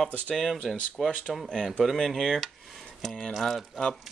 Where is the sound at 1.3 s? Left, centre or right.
Centre.